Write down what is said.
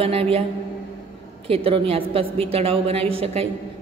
બનાવ્યા. ખેતરોની આસપાસ બી તળાવો બનાવી શકાય.